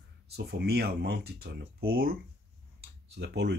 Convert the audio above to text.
So for me, I'll mount it on a pole. So the pole will